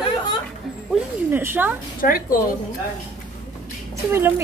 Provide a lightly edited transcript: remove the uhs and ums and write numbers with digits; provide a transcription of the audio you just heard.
Uling yun na siya. Charcoal. Sa may lami.